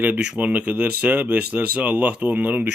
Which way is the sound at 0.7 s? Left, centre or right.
Right.